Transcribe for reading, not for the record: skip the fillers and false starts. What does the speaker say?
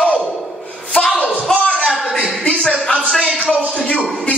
Follows hard after thee. He says, I'm staying close to you. He